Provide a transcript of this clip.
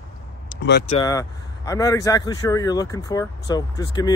But I'm not exactly sure what you're looking for, so just give me